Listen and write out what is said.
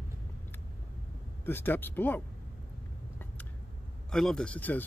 The steps below. I love this. It says,